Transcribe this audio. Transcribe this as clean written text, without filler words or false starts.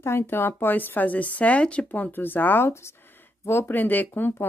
Tá? Então, após fazer 7 pontos altos, vou prender com um ponto.